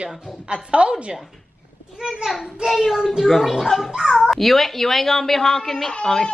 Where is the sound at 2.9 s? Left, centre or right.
Centre.